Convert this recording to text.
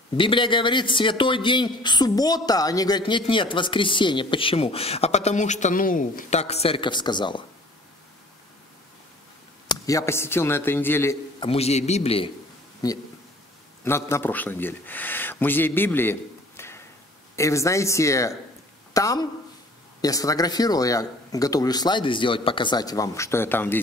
Библия говорит, святой день суббота. Они говорят, нет-нет, воскресенье. Почему? А потому что, так церковь сказала. Я посетил на этой неделе музей Библии. Нет, на прошлой неделе. Музей Библии. И вы знаете, там я сфотографировал, я готовлю слайды сделать, показать вам, что я там видел.